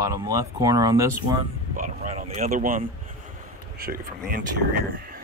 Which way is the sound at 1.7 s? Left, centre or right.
Right.